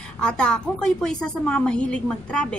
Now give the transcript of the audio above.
At kung kayo po isa sa mga mahilig mag-travel,